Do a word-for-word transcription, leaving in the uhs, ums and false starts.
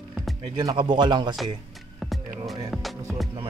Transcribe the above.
Medyo nakabuka lang kasi. Pero ayan, susuot naman.